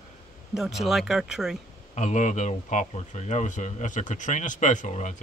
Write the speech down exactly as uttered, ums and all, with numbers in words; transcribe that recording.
Don't you uh, like our tree? I love that old poplar tree. That was a that's a Katrina special right there.